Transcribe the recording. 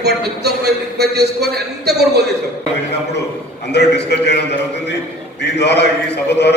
మొత్తం రిక్వెస్ట్ చేసుకొని అంత కొనుగోలు చేశాం. వెళ్ళినప్పుడు అందరూ డిస్కస్ చేయడం జరుగుతుంది. దీని ద్వారా ఈ సభ ద్వారా.